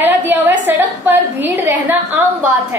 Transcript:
पहला दिया हुआ है, सड़क पर भीड़ रहना आम बात है।